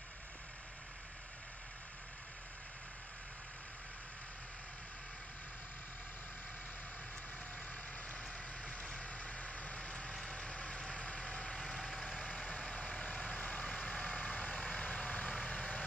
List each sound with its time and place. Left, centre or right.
9.0 s vehicle: left
11.6 s vehicle: centre
12.2 s vehicle: left